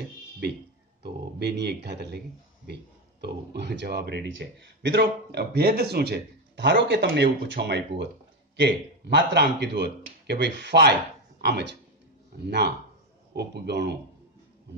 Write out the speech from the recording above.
બે. તો બેની એક ઘાત એટલે કે બે. તો જવાબ રેડી છે. મિત્રો, ભેદ શું છે? ધારો કે તમને એવું પૂછવામાં આપ્યું હોત કે માત્ર આમ કીધું હોત કે ભાઈ, ફાઈવ આમ જ ના ઉપગણો.